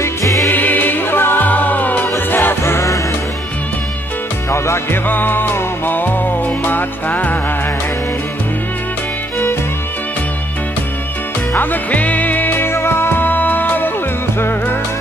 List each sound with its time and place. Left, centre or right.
0.0 s music: left
0.5 s music: left
4.5 s music: left
5.0 s music: left
11.5 s music: left